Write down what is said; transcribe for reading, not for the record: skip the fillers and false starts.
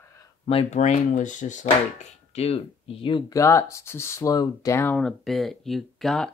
My brain was just like, dude, you got to slow down a bit. You got